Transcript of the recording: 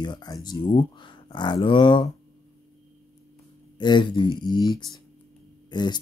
À 0, alors f de x est.